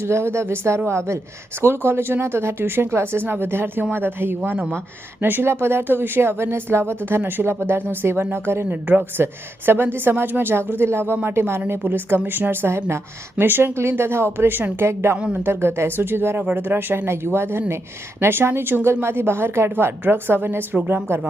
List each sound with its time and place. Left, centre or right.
0.0 s speech: right
8.9 s speech: right
13.4 s speech: right
16.4 s speech: right